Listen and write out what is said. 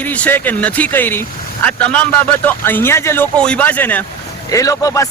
છે કે નથી કરી, આ તમામ બાબતો અહીંયા જે લોકો ઊભા છે ને એ લોકો પાસે.